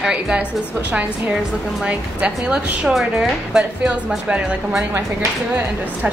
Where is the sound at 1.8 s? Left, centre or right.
Centre.